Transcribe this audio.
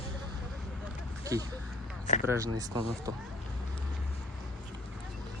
Такий збережений стан авто.